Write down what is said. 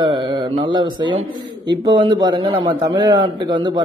நல்ல விஷயம். இப்போ வந்து பாருங்கள், நம்ம தமிழ்நாட்டுக்கு வந்து.